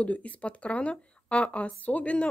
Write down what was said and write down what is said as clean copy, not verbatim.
Воду из-под крана, а особенно